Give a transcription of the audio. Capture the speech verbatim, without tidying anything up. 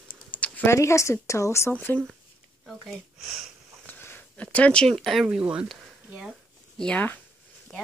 Freddy has to tell us something. Okay. Attention, everyone. Yeah. Yeah.